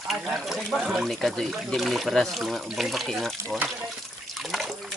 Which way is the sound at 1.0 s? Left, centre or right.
Centre.